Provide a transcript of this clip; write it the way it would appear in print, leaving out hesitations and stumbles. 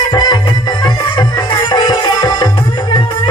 (no speech)